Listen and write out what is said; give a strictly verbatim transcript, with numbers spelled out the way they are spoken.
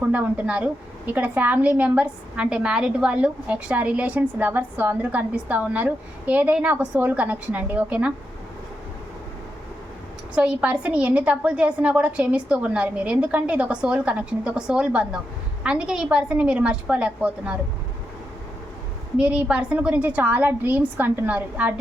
ఉంటున్నారు. ఇక్కడ family members అంటే మ్యారీడ్ వాళ్ళు, extra relations, lovers, so అందరూ కనిపిస్తూ ఉన్నారు. ఏదైనా ఒక సోల్ కనెక్షన్ అండి, ఓకేనా? సో ఈ పర్సన్ ఎన్ని తప్పులు చేసినా కూడా క్షమిస్తూ ఉన్నారు మీరు. ఎందుకంటే ఇది ఒక సోల్ కనెక్షన్, ఇది ఒక సోల్ బంధం. అందుకే ఈ పర్సన్ని మీరు మర్చిపోలేకపోతున్నారు. మీరు ఈ పర్సన్ గురించి చాలా డ్రీమ్స్ కంటున్నారు. ఆ.